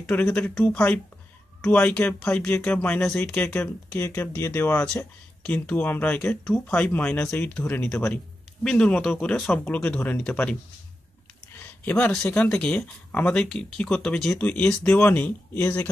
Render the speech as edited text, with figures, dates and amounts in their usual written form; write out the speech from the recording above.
ভেক্টরের ক্ষেত্রে 2 5 2 i cap 5 j cap minus 8 k cap দিয়ে দেওয়া আছে, কিন্তু আমরা একে 2 5 মাইনাস 8 ধরে নিতে পারি, বিন্দুর মতো করে সবগুলোকে ধরে নিতে পারি। এবার সেখান থেকে আমাদের কি করতে হবে? যেহেতু এস দেওয়া নেই, এস।